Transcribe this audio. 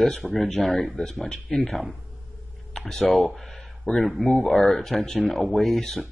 This, we're going to generate this much income. So we're going to move our attention away